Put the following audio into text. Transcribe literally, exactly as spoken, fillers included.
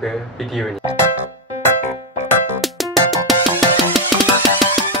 Ke videonya.